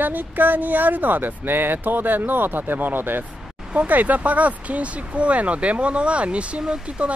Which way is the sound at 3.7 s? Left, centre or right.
Right.